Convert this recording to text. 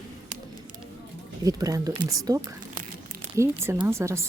Від бренду InStock. І ціна зараз.